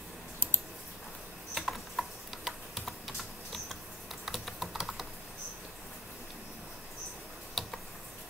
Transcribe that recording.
(no speech)